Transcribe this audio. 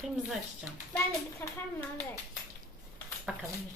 Kırmızı açacağım. Ben de bir sefer mavi açacağım. Bakalım.